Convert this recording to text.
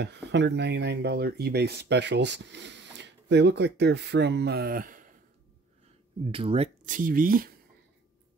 $199 eBay specials. They look like they're from DirecTV.